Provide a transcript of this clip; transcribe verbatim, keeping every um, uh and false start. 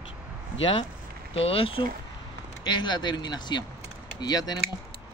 Ya todo eso es la terminación. Y ya tenemos.